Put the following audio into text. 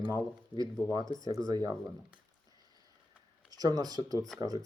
Мало відбуватися, як заявлено. Що в нас ще тут скажуть?